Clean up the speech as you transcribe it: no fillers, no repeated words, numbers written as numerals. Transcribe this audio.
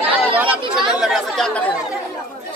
दोबारा पीछे नहीं लग रहा था, क्या करें?